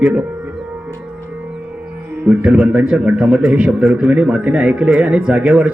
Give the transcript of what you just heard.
गेलो. विठ्ठलबंधांच्या कंठामधले हे शब्द रुक्मिणी मातेने ऐकले आणि जाग्यावर.